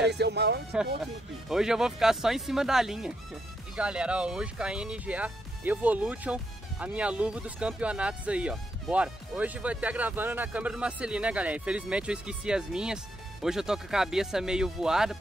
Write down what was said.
Esse é o maior de todos, meu filho. Hoje eu vou ficar só em cima da linha. E galera, ó, hoje com a NGA Evolution, a minha luva dos campeonatos aí, ó. Bora. Hoje vai estar gravando na câmera do Marcelinho, né, galera? Infelizmente eu esqueci as minhas. Hoje eu tô com a cabeça meio voada.